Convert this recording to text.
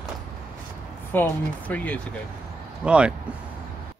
From 3 years ago. Right.